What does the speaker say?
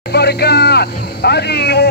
Forcá, Adivo.